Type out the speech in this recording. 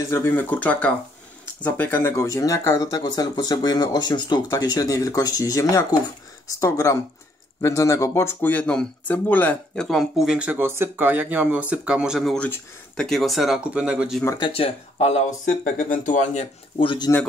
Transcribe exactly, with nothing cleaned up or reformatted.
Zrobimy kurczaka zapiekanego w ziemniakach. Do tego celu potrzebujemy osiem sztuk takiej średniej wielkości ziemniaków, sto gram wędzonego boczku, jedną cebulę. Ja tu mam pół większego oscypka. Jak nie mamy oscypka, możemy użyć takiego sera kupionego gdzieś w markecie, ala oscypek, ewentualnie użyć innego.